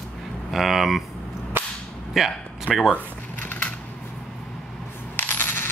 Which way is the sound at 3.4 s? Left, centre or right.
Left.